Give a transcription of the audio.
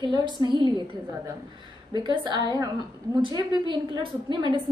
Killers नहीं लिए थे ज़्यादा, because मुझे भी पेन किलर्स उतने मेडिसिन।